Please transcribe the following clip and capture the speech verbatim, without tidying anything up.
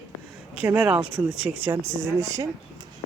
Kemeraltı'nı çekeceğim sizin için.